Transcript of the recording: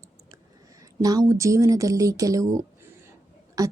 ನಾವು ಜೀವನದಲ್ಲಿ ಕೆಲವು.